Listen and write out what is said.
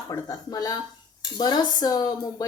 पडतात. मला बरंच मुंबई.